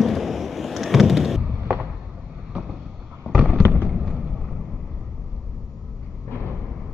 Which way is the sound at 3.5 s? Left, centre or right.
Right.